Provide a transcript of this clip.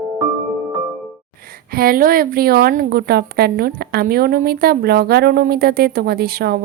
Hello everyone, good afternoon. আমি Anumita, blogger অনুমিতাতে তোমাদের সবাই।